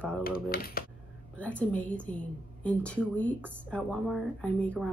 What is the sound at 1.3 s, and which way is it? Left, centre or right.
A woman's voice, centre.